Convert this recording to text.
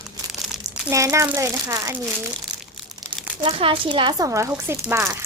แนะนำเลยนะคะ อันนี้ ราคาชิ้นละ 260 บาท